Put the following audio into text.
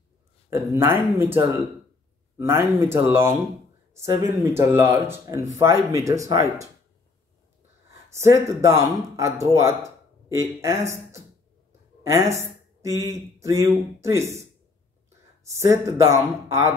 That 9 meter long, 7 meter large and 5 meters height. Cette dame à droite est institutrice. Cette dame à